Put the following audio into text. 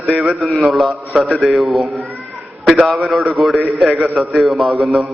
ദൈവത്തിൽ നിന്നുള്ള സത്യദൈവവും പിതാവിനോടുകൂടി ഏകസത്യവുമാകുന്നു.